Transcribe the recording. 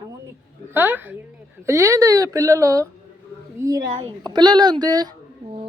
ఆ? ఏంది పిల్లలు? పిల్లలు అంతే.